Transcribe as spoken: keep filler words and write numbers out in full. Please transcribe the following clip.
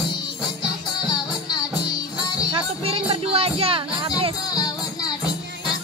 Satu piring berdua aja, nggak habis.